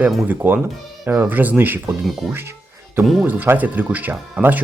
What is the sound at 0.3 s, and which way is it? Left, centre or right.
Speech, right.